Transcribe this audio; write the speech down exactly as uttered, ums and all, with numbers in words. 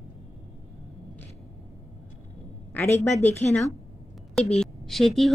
আরেকবার দেখে নাও, সেটি।